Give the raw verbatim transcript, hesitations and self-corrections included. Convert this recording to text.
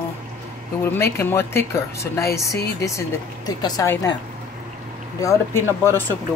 It will make it more thicker. So now you see this is the thicker side now. The other peanut butter soup, the